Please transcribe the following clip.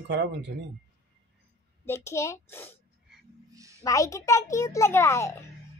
खराब हुन्छ नि। देखिए भाई, कितना क्यूट लग रहा है।